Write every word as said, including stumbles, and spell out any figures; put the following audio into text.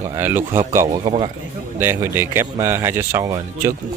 Gọi lục hợp cẩu các bác ạ. Đây huyền đề kép hai chân sau và trước cũng.